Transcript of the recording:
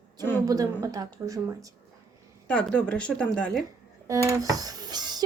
Цю ми Мгм. будемо отак вижимати. Так, добре, що там далі? Все.